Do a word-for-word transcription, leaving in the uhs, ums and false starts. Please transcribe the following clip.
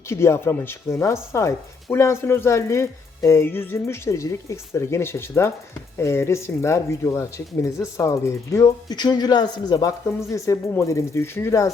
İki diyafram açıklığına sahip. Bu lensin özelliği yüz yirmi üç derecelik ekstra geniş açıda resimler, videolar çekmenizi sağlayabiliyor. Üçüncü lensimize baktığımızda ise bu modelimizde üçüncü lens.